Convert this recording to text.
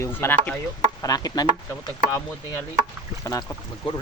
Yung panakit. Panakit namin. Kamot tagpaamot tingali. Panakot. Magkuno.